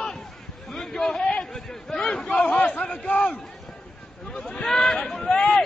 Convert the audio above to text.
Move your head! Move your head! Have a go!